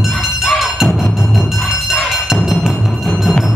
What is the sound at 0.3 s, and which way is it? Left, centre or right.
Music, centre.